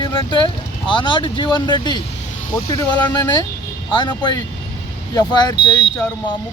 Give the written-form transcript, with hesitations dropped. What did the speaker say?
అంటే ఆనాటి జీవన్ రెడ్డి ఒత్తిడి వలననే ఆయనపై ఎఫ్ఐఆర్ చేయించారు. మా.